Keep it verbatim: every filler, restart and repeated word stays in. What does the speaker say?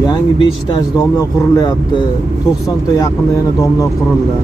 Yangi besh etaj domlar qurilyapti. to'qsonta yaqinda yana domlar qurildi.